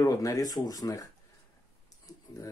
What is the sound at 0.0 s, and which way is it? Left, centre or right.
Speech, left.